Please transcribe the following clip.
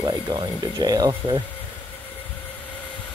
Like going to jail for.